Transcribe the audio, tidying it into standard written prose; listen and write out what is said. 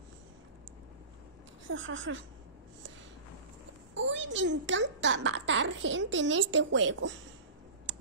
Jajaja. Uy, me encanta matar gente en este juego.